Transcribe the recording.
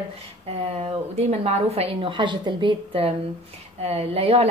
ودايما معروفة إنه حاجة البيت لا يعلى.